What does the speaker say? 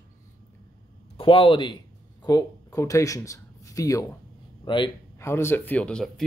Quality, quotations, feel, right? How does it feel? Does it feel